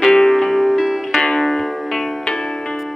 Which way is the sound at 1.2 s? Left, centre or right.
Centre.